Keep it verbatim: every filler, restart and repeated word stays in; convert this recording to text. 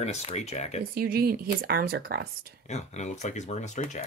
A straitjacket. It's Eugene. His arms are crossed. Yeah, and it looks like he's wearing a straitjacket.